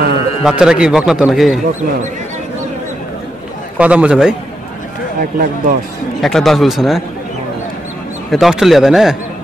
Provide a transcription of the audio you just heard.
বাচ্চাটা কি বকনা তো নাকি? কত দাম বলছে ভাই? 1,10,000। 1,10,000 বলছে না? এটা অস্ট্রেলিয়া তাই না?